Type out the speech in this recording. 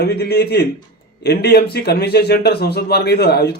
नवी दिल्ली येथील NDMC convention centre, संसद मार्ग इथं आयोजित.